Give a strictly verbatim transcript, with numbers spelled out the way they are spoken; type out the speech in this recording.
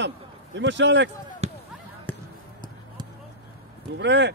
Имаш, Алекс! Добре!